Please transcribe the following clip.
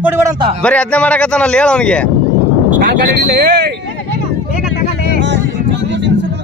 ಬರೀ ಅದನ್ನೇ ಮಾಡಕತ್ತಾನಲ್ಲ, ಹೇಳ ಅವನಿಗೆ.